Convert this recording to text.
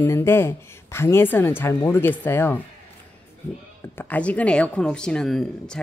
있는데 방에서는 잘 모르겠어요. 아직은 에어컨 없이는 잘.